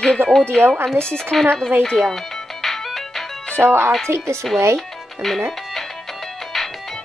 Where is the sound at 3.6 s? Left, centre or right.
Right.